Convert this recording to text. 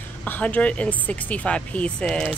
165 pieces.